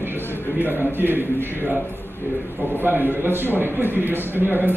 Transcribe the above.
17.000 cantieri, come diceva poco fa nella relazione. Questi 17.000 cantieri.